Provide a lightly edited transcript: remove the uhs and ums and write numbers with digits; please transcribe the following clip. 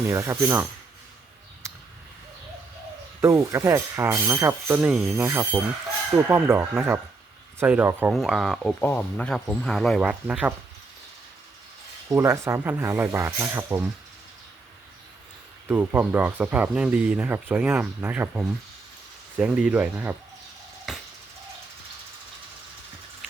นี่แหละครับพี่น้อง ตู้กระแทกคางนะครับตัวนี้นะครับผมตู้พร้อมดอกนะครับ ใส่ดอกของอบอ้อมนะครับ ผม500วัตต์นะครับ คู่ละ 3,500 บาทนะครับผม ตู้พร้อมดอกสภาพยังดีนะครับ สวยงามนะครับผม เสียงดีด้วยนะครับ